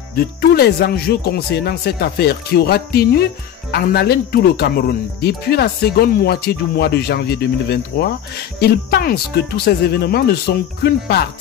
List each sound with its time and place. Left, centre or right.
0.1 s speech: left